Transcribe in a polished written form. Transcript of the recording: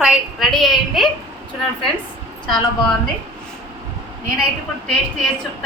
Fry ready అయింది. చూడండి friends, చాలా బాగుంది. నేనైతే ఇప్పుడు టేస్ట్ చేసి చెప్తాను.